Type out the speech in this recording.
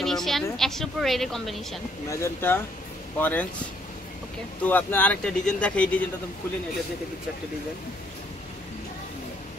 Combination, অ্যাশের উপর রেডের combination, magenta, orange. ওকে। তো আপনার আরেকটা ডিজাইন দেখে, এই ডিজাইনটা তো খুলে নি, এটা দেখে দিচ্ছি একটা ডিজাইন।